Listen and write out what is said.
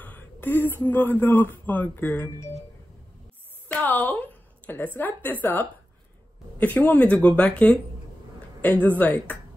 This motherfucker. So let's wrap this up. If you want me to go back in and just like